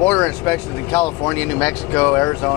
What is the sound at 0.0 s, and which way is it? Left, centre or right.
Speech, centre.